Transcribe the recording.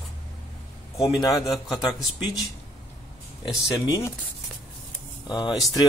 Combinada com a Trackspeed, essa é mini. A estrela.